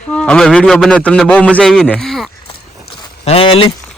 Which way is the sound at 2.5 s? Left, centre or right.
Left.